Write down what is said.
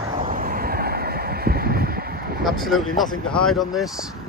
Absolutely nothing to hide on this.